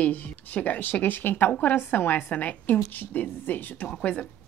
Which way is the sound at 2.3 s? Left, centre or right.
Left.